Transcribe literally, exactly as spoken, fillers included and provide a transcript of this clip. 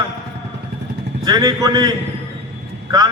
Jenny कोणी.